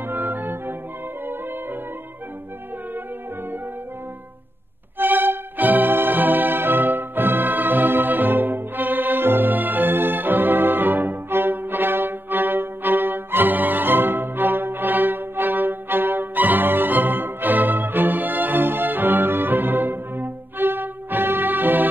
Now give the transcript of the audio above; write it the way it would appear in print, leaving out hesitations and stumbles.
(no speech)